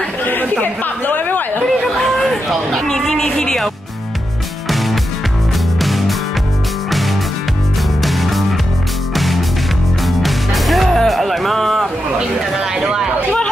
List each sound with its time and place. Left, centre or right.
0.2 s chatter: left
1.7 s chatter: centre
2.8 s speech: centre
4.6 s music: centre
8.0 s music: centre
12.7 s a sound: centre